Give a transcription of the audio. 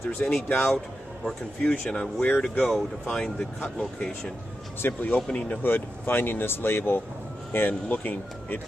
If there's any doubt or confusion on where to go to find the cut location, simply opening the hood, finding this label, and looking, it